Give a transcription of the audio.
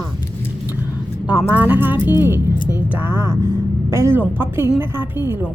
ต่อมานะคะพี่นี่จ้าเป็นหลวงพ่อพริ้งนะคะ พี่หลวง